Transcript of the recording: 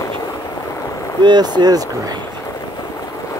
This is great.